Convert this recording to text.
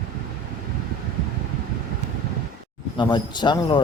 நம்ம சேனலோட.